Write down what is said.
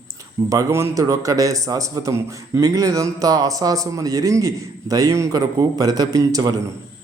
భగవంతుడొక్కడే శాశ్వతము, మిగిలినదంతా అశాశ్వతమని ఎరింగి దైవం కొరకు పరితపించవలెను.